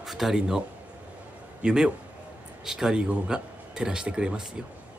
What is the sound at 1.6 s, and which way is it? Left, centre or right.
Speech, centre.